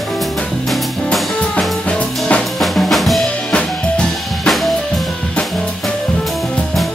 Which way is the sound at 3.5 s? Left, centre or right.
Centre.